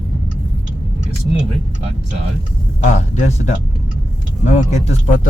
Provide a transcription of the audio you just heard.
Dia smooth eh, lancar eh. Ah, dia sedap. Memang kereta Proton.